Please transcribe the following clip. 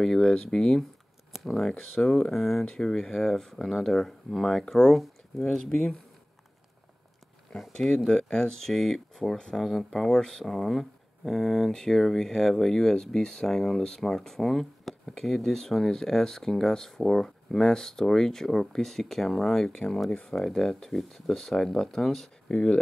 USB, like so, and here we have another micro USB. Okay, the SJ4000 powers on, and here we have a USB sign on the smartphone. Okay, this one is asking us for mass storage or PC camera. You can modify that with the side buttons. We will